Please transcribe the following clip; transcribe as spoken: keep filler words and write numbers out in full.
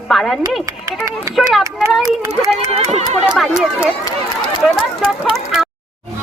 বাড়াননি, এটা নিশ্চয়ই আপনারাই নিজেরা নিজেরা ঠিক করে বাড়িয়েছেন। এবার যখন।